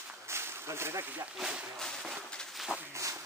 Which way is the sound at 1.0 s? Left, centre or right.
Right.